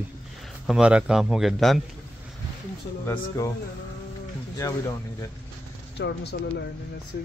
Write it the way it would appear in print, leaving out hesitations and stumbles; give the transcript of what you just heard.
हमारा काम हो गया done. Let's go. Yeah, we don't need it. Chaat masala लाए।